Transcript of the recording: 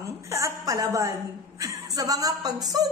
At palaban sa mga pagsubok.